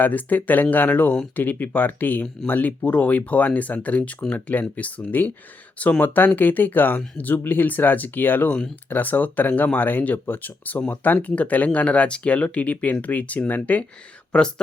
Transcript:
సాధిస్తే తెలంగాణలో TDP party మళ్ళీ పూర్వ వైభవాన్ని సంతరించుకున్నట్లే అనిపిస్తుంది. సో మొత్తానికైతే ఇక జూబ్లీ హిల్స్ రాజకీయాలు రసవత్తరంగా మారాయని చెప్పొచ్చు. సో మొత్తానికి ఇంకా తెలంగాణ రాజకీయాల్లో టీడీపీ ఎంట్రీ ఇచ్చిందంటే ప్రస్తుతం.